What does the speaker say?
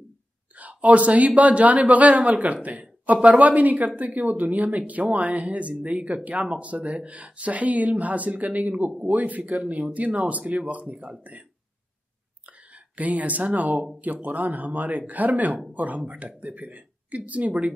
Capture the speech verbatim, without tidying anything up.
और सही बात जाने बगैर अमल करते हैं और परवाह भी नहीं करते कि वो दुनिया में क्यों आए हैं, ज़िंदगी का क्या मकसद है। सही इल्म हासिल करने की उनको कोई फिक्र नहीं होती, ना उसके लिए वक्त निकालते हैं। कहीं ऐसा ना हो कि कुरान हमारे घर में हो और हम भटकते फिरें। कितनी बड़ी।